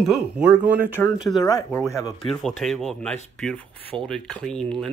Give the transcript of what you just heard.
Boom, we're going to turn to the right where we have a beautiful table of nice, beautiful folded clean linen.